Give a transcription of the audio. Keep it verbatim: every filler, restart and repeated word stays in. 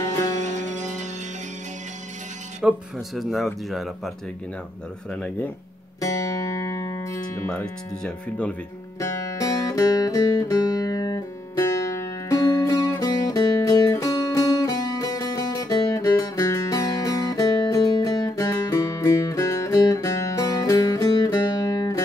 Hop, نعاود déjà la partie كينا le refrain اكي. C'est le deuxième fil dans le vide.